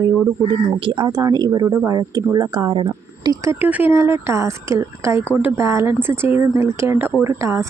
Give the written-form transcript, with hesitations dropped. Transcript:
കൂടി നോക്കി. അതാണ് ഇവരുടെ വഴക്കിനുള്ള കാരണം. Ticket to finale ടാസ്കിൽ കൈകൊണ്ട് ബാലൻസ് ചെയ്ത് നിൽക്കേണ്ട ഒരു ടാസ്ക്.